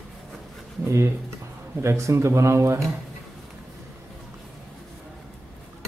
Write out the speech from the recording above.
ये रैक्सिन का बना हुआ है।